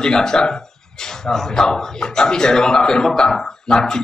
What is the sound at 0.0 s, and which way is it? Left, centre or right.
Speech, centre.